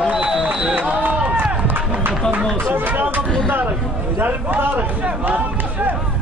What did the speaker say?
Вратар може да се. Подарък. Видя ли подарък?